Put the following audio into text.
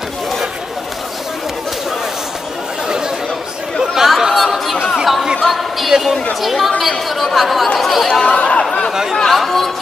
마군 김병건님 7번 매트로 바로 와주세요. 마군.